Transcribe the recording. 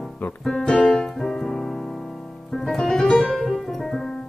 Look.